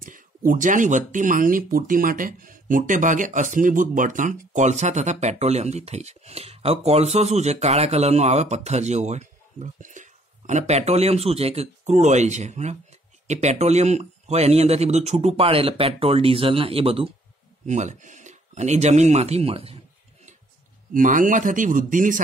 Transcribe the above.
ઉર્જાની વધતી માંગની પૂર્તિ માટે મોટે ભાગે અશ્મિભૂત બળતણ કોલસા તથા પેટ્રોલિયમથી થઈ છે. હવે કોલસો શું છે? કાળા કલરનો આવે, પથ્થર જેવો હોય, બરાબર. અને પેટ્રોલિયમ શું છે કે ક્રૂડ ઓઇલ છે, બરાબર. એ પેટ્રોલિયમ હોય એની અંદરથી બધું છૂટું પાડે એટલે પેટ્રોલ, ડીઝલના એ બધું મળે અને એ જમીનમાંથી મળે છે. માંગમાં થતી વૃદ્ધિની